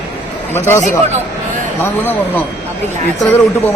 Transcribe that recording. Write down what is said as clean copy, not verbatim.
மெட்ராஸுக்கா? நாங்களும் தான் வரணும். இத்தனை பேரை விட்டு போக.